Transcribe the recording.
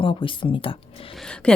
하고 있습니다. 그냥.